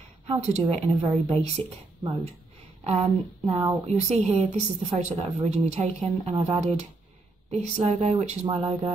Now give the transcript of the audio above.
How to do it in a very basic mode. Now you'll see here, this is the photo that I've originally taken, and I've added this logo, which is my logo.